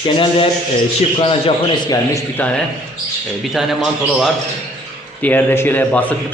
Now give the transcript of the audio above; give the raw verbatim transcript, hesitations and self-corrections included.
Genelde hep e, çift kanat Japones gelmiş bir tane. E, bir tane mantolu var. Diğeri de şöyle basık bir.